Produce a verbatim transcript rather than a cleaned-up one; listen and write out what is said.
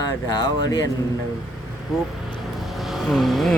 สาวเรียน ปุ๊บ อืม